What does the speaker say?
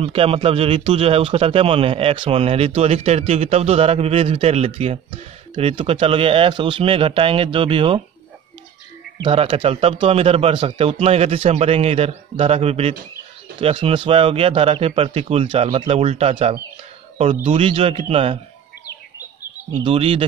क्या मतलब जो ऋतु जो है उसका चाल क्या माने है, एक्स माने है। ऋतु अधिक तैरती होगी तब तो धारा के विपरीत भी तैर लेती है, तो ऋतु का चाल हो गया एक्स, उसमें घटाएंगे जो भी हो धारा का चाल, तब तो हम इधर बढ़ सकते हैं, उतना ही गति से हम बढ़ेंगे इधर धारा के विपरीत। तो x minus Y हो गया धारा के प्रतिकूल चाल, मतलब उल्टा चाल। और दूरी जो है कितना है, दूरी।